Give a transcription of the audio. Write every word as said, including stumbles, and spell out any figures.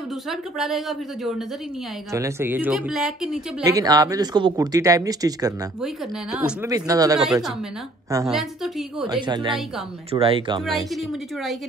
दूसरा भी कपड़ा लगेगा, फिर तो जोड़ नजर ही नहीं आएगा। चले सही है जो भी। ब्लैक के नीचे ब्लैक। लेकिन आपने तो उसको वो कुर्ती टाइप नहीं स्टिच करना? वही करना है ना। तो उसमें भी इतना ज्यादा कपड़ा कम है ना। हाँ, हाँ। लेंथ तो ठीक हो जाएगी, अच्छा, चौड़ाई कम है। चौड़ाई कम है। चौड़ाई के लिए मुझे चौड़ाई के।